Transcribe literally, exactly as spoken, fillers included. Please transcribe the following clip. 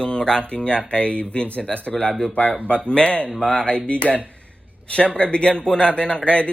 Yung ranking niya kay Vincent Astrolabio. But man, mga kaibigan, syempre bigyan po natin ng credit.